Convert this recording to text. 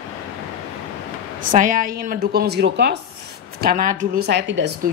Saya ingin mendukung zero cost karena dulu saya tidak setuju.